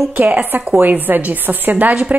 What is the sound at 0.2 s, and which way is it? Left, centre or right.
A woman's voice, right.